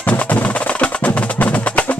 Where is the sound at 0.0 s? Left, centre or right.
Left.